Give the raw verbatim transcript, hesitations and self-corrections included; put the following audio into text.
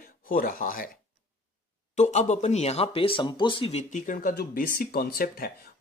हो रहा है। तो अब अपन यहाँ पे संपोषी व्यतिकरण का जो बेसिक कॉन्सेप्ट है।